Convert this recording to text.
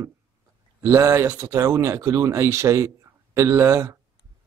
لا يستطيعون يأكلون أي شيء إلا.